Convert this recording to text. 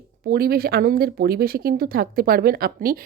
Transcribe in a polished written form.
পরিবেশ, আনন্দের পরিবেশে কিন্তু থাকতে পারবেন আপনি।